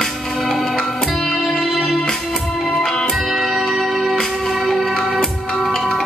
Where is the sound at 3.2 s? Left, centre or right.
Centre.